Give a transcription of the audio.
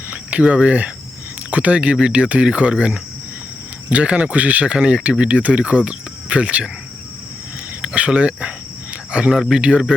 কীভাবে কোথায় গিয়ে ভিডিও তৈরি করবেন, যেখানে খুশি সেখানেই একটি ভিডিও তৈরি করে ফেলছেন। আসলে আপনার ভিডিওর।